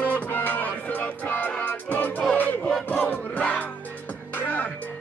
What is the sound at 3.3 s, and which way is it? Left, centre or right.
Music, left.